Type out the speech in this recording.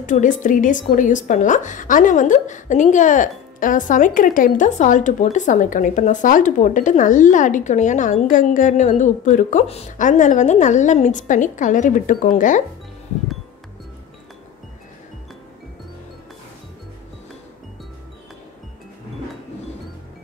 2 days 3 days கூட use பண்ணலாம். ஆனால் வந்து நீங்கள் சமைக்கிற டைம் தான் சால்ட்டு போட்டு சமைக்கணும். இப்போ நான் சால்ட்டு போட்டுட்டு நல்லா அடிக்கணும், ஏன்னா அங்கங்கன்னு வந்து உப்பு இருக்கும். அதனால் வந்து நல்லா மிக்ஸ் பண்ணி கலரி விட்டுக்கோங்க.